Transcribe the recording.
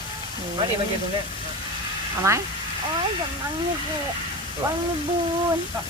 มาดิมายืนตรงเนี้ย เอาไหม โอ้ยเดี๋ยวมันมีบู มันมีบูน